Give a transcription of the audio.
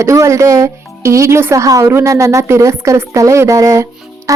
ಅದು ಅಲ್ಲದೆ ಈಗಲೂ ಸಹ ಅವರು ನನ್ನನ್ನು ತಿರಸ್ಕರಿಸ್ತಲೇ ಇದ್ದಾರೆ.